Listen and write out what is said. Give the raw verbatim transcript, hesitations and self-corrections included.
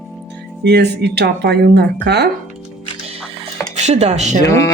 Jest i czapa Junaka. Przyda się. Ja.